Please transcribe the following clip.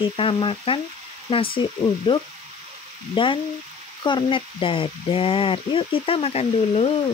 Kita makan nasi uduk dan kornet dadar. Yuk kita makan dulu.